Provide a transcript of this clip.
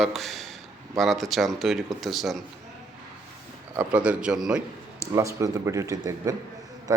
বানাতে চান, তৈরি করতে চান, আপনাদের জন্যই লাস্ট পর্যন্ত ভিডিওটি দেখবেন। তাই।